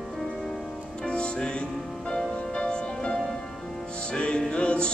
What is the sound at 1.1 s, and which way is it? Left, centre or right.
Music, left.